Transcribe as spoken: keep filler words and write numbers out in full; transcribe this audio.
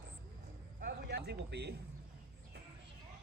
สามสิบกว่าปี